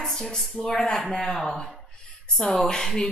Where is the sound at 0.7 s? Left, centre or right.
Centre.